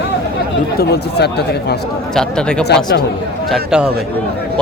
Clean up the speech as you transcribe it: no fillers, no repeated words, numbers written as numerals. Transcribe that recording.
দুধ তো বলছে 4টা থেকে 5টা। 4টা থেকে 5টা। হবে। 4টা হবে।